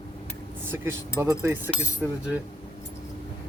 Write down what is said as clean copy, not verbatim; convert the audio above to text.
Balatayı sıkıştırıcı.